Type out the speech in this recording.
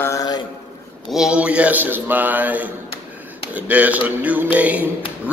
Oh, yes, it's mine. There's a new name.